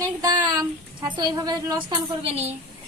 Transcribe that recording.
অনেক দাম, ছাতু এইভাবে লসকান করবে নি।